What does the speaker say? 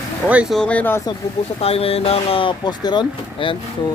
Okay, so ngayon nasa bubusa tayo ngayon ng Posteron. Ayan, so